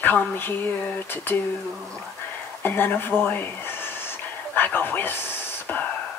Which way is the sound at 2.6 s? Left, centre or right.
Left.